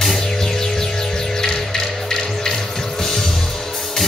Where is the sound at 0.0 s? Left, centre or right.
Centre.